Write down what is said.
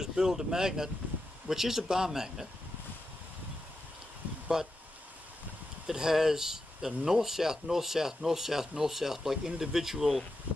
Build a magnet, which is a bar magnet, but it has a north-south, north-south, north-south, north-south, like individual.